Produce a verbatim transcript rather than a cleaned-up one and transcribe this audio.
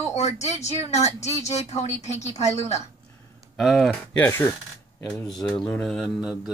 Or did you not D J Pony Pinkie Pie Luna? Uh, yeah, sure. Yeah, there's uh, Luna and uh, the.